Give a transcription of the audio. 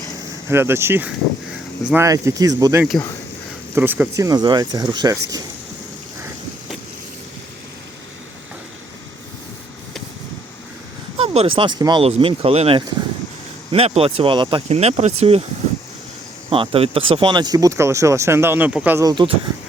Глядачі знають, який з будинків в Трускавці називається Грушевський. А Бориславський мало змін, калина як не працювала, так і не працює. А, та від таксофона тільки будка лишила. Ще недавно показували тут.